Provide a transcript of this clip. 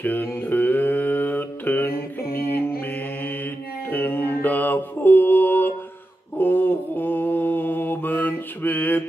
Hirten knien beten davor, hoch oben schwebt.